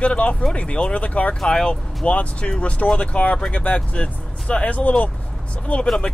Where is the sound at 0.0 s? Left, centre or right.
Left.